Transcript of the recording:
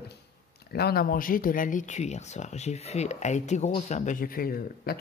Là, on a mangé de la laitue hier soir. J'ai fait, elle était grosse, hein, ben, j'ai fait la